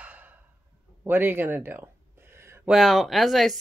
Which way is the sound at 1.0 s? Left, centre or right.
Right.